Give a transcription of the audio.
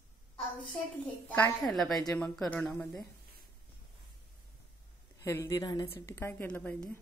औषध घेतात. काय खायला पाहिजे मग करोनामध्ये? हेल्दी राहण्यासाठी काय केलं पाहिजे?